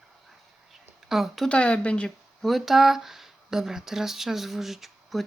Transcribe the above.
O, tutaj będzie płyta. Dobra, teraz trzeba złożyć płytę.